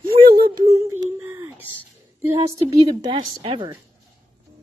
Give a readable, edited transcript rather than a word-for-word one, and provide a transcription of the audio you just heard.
Rillaboom VMAX! This has to be the best ever.